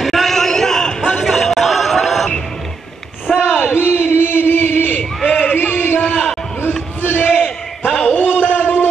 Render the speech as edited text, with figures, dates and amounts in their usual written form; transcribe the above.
さあ B B B B、B が6つで太田。